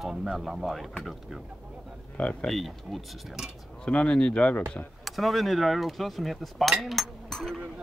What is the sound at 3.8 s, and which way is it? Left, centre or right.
Speech, centre.